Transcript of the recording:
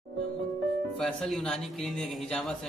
फैसल यूनानी क्लिनिक हिजामा।